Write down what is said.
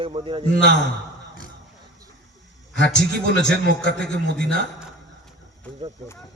না, হ্যাঁ ঠিকই বলেছেন, মক্কা থেকে মদিনা।